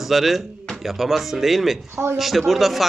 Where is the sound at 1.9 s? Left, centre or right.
Right.